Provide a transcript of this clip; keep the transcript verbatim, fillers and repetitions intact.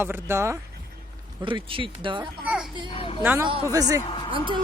Да. Ричить, да. Нано, повези.